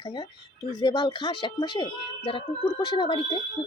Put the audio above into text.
খাই। হ্যাঁ, তুই যে বাল খাস এক মাসে, যারা কুকুর পোষে না বাড়িতে।